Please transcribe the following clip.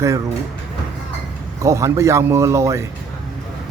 ใครรู้ เขาหันไปยังเมอร์ลอย